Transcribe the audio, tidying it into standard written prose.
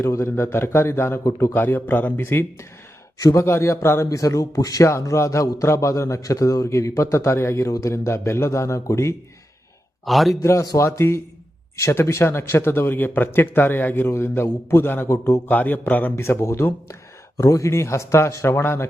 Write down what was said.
ಇರುವುದರಿಂದ ತರಕಾರಿ ದಾನ ಕೊಟ್ಟು ಕಾರ್ಯ ಪ್ರಾರಂಭಿಸಿ. ಶುಭ ಕಾರ್ಯ ಪ್ರಾರಂಭಿಸಲು ಪುಷ್ಯ, ಅನುರಾಧ, ಉತ್ತರಾಭಾದ್ರ ನಕ್ಷತ್ರದವರಿಗೆ ವಿಪತ್ತ ತಾರೆಯಾಗಿರುವುದರಿಂದ ಬೆಲ್ಲದಾನ ಕೊಡಿ. ಆರಿದ್ರ, ಸ್ವಾತಿ, ಶತಭಿಷ ನಕ್ಷತ್ರದವರಿಗೆ ಪ್ರತ್ಯಕ್ ತಾರೆಯಾಗಿರುವುದರಿಂದ ಉಪ್ಪು ದಾನ ಕೊಟ್ಟು ಕಾರ್ಯ ಪ್ರಾರಂಭಿಸಬಹುದು. ರೋಹಿಣಿ, ಹಸ್ತ, ಶ್ರವಣ.